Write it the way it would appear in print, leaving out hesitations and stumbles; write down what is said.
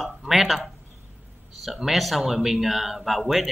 Mesh không? Chọn mesh xong rồi mình vào weight.